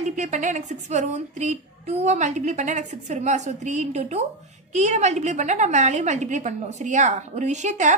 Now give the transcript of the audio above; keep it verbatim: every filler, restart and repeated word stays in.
Multiply பண்ணால் எனக்கு six வரும். த்ரீ டூவை மல்டிப்ளை பண்ணால் எனக்கு சிக்ஸ் வருமா? So three into two. கீழே மல்டிப்ளை பண்ணால் நான் மேலேயும் மல்டிப்ளை பண்ணணும், சரியா? ஒரு விஷயத்த.